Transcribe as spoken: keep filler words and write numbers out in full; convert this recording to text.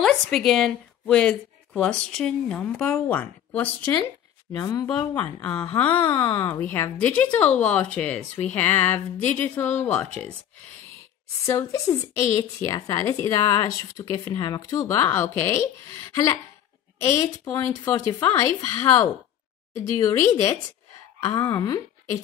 Let's begin with question number one. Question number one. Aha, we have digital watches. We have digital watches. So this is eight يا ثالث، إذا شفتوا كيف إنها مكتوبة. Okay. هلا eight point four five, how do you read it? Um, it.